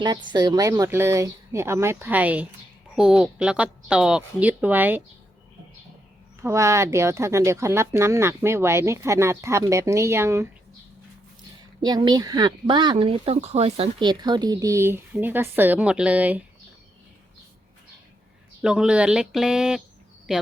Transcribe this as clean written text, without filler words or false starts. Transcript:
รัดเสริมไว้หมดเลยนี่เอาไม้ไผ่ผูกแล้วก็ตอกยึดไว้ เพราะว่าเดี๋ยวถ้างั้นเดี๋ยวเขารับน้ำหนักไม่ไหวนี่ขนาดทำแบบนี้ยังมีหักบ้างนี่ต้องคอยสังเกตเขาดีๆอันนี้ก็เสริมหมดเลย โรงเรือนเล็กๆ เดี๋ยว